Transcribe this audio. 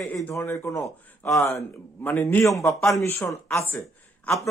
এই ধরনের কোনো মানে নিয়ম বা পারমিশন আছে। আপনারা।